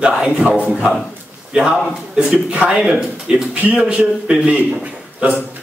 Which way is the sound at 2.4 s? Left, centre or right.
Right.